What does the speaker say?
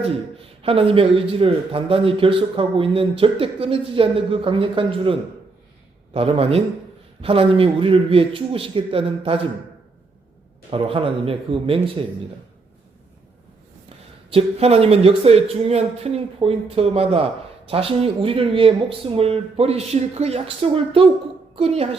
하나님의 의지를 단단히 결속하고 있는 절대 끊어지지 않는 그 강력한 줄은 다름 아닌 하나님이 우리를 위해 죽으시겠다는 다짐, 바로 하나님의 그 맹세입니다. 즉 하나님은 역사의 중요한 터닝 포인트마다 자신이 우리를 위해 목숨을 버리실 그 약속을 더욱 굳건히.